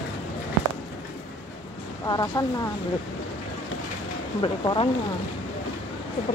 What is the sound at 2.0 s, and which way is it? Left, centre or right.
Speech, centre.